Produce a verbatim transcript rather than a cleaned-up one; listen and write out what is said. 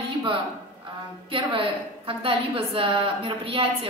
Либо первое когда-либо за мероприятие.